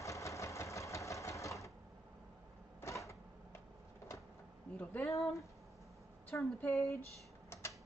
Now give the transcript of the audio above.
Needle down, turn the page.